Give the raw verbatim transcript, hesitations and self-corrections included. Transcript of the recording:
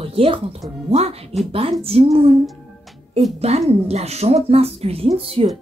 Hier entre moi et ban dimoun. Et ban la gente masculine sur.